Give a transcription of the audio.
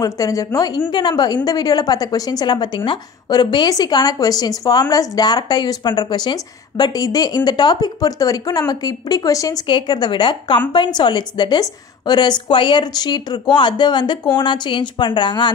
உங்களுக்கு தெரிஞ்சிருக்கணும். இங்கே நம்ம இந்த வீடியோவில் பார்த்த கொஷின்ஸ் எல்லாம் பார்த்தீங்கன்னா ஒரு பேசிக்கான கொஸ்டின்ஸ், ஃபார்முலாஸ் டேரெக்டாக யூஸ் பண்ணுற கொஸ்டின்ஸ். பட் இந்த டாபிக் பொறுத்த வரைக்கும் நமக்கு இப்படி கொஸ்டின்ஸ் கேட்குறத விட combine solids, that is ஒரு ஸ்கொயர் ஷீட் இருக்கும், அதை வந்து கோனாக சேஞ்ச் பண்ணுறாங்க.